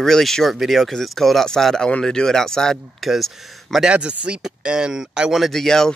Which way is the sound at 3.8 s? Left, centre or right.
Centre.